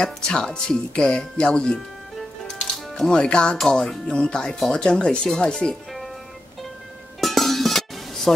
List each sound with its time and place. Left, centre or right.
0.0 s speech: centre
2.4 s music: centre
3.5 s speech: centre
4.1 s speech: centre
7.2 s music: centre